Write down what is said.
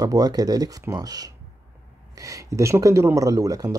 نضربوها كذلك في 12. إذا شنو كنديروا المرة الأولى؟